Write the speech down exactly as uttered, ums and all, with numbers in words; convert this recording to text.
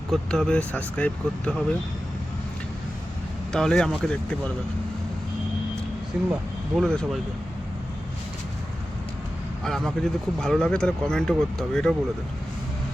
করতে হবে, সাবস্ক্রাইব করতে হবে, তাহলেই আমাকে দেখতে পারবে। সিম্বা, বলে দে সবাইকে। আর আমাকে যদি খুব ভালো লাগে তাহলে কমেন্টও করতে হবে, এটাও বলে দে।